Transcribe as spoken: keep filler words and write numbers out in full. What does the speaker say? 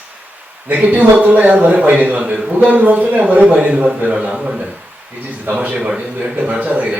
Negative ಬರ್ತಲ್ಲ ಯಾರು ಬರೇ ಬೈನಿಂದ ಬಂದೇರು, ಪುಗಾರು ಬರ್ತಲ್ಲ ಯಾರು ಬರೇ ಬೈನಿಂದ ಬಂದೇರು ಅಣ್ಣ ಅಂದ್ಕೊಂಡೆ. ಈಚೆ ತಮಾಷೆ ಮಾಡಿ ಒಂದು ಎಡ್ಡೆ ಪ್ರಚಾರ.